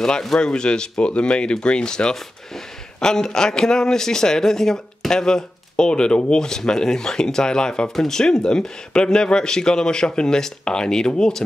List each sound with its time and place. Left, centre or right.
0.4 s speech: left
6.4 s speech: centre